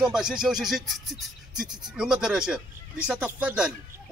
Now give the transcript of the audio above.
Amba jeje, jeje, ti, ti, ti, yo madhara ya sheri. Lisha tafadhali.